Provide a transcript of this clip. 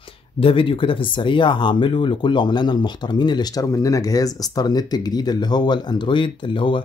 ده فيديو كده في السريع هعمله لكل عملائنا المحترمين اللي اشتروا مننا جهاز ستار نت الجديد اللي هو الاندرويد اللي هو.